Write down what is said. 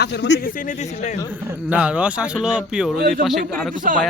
না, রস আসলে পিওর। ওই যে পাশে আরো কিছু।